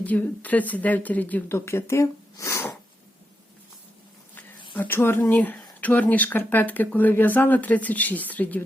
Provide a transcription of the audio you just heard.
39 рядів до 5. А чорні шкарпетки, коли в'язала, 36 рядів.